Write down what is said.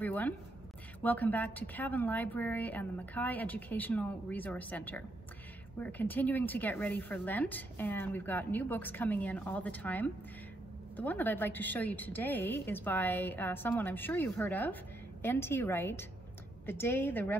Everyone. Welcome back to Cavan Library and the Mackay Educational Resource Centre. We're continuing to get ready for Lent and we've got new books coming in all the time. The one that I'd like to show you today is by someone I'm sure you've heard of, N.T. Wright, The Day the